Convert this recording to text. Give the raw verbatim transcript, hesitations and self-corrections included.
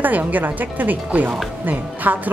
연결할 잭들이 있고요. 네, 다 들어.